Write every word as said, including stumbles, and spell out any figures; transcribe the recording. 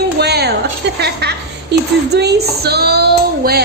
Well. It is doing so well.